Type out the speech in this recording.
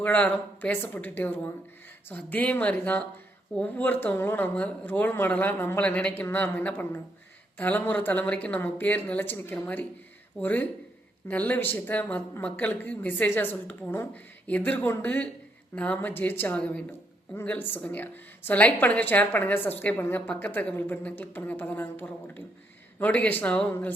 புகழாரம் பேசப்பட்டுகிட்டே வருவாங்க. ஸோ அதே மாதிரி தான் ஒவ்வொருத்தவங்களும் நம்ம ரோல் மாடலாக நம்மளை நினைக்கணும்னா நம்ம என்ன பண்ணணும்? தலைமுறை தலைமுறைக்கு நம்ம பேர் நிலச்சி நிற்கிற மாதிரி ஒரு நல்ல விஷயத்த மக்களுக்கு மெசேஜாக சொல்லிட்டு போகணும். எதிர்கொண்டு நாம் ஜெயிச்சு ஆக வேண்டும். உங்கள் சுகன்யா. ஸோ லைக் பண்ணுங்கள், ஷேர் பண்ணுங்கள், சப்ஸ்கிரைப் பண்ணுங்கள், பக்கத்தில் பெல் பட்டனை கிளிக் பண்ணுங்கள். அப்போ தான் நாங்கள் போகிற ஒரு நோட்டிஃபிகேஷனாகவும் உங்கள்.